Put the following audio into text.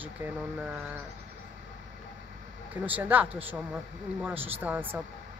Che non sia andato, insomma, in buona sostanza.